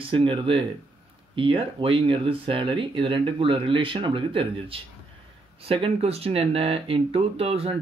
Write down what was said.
எக்ஸுங்கிறது year, ஒய்ங்கிறது salary. இது ரெண்டுக்குள்ள relation நம்மளுக்கு தெரிஞ்சிருச்சு. செகண்ட் கொஸ்டின் என்ன? இன் 2000.